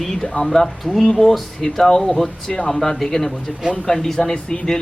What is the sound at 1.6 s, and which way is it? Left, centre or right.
Speech, centre.